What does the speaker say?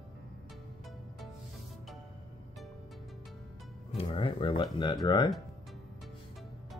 All right, we're letting that dry.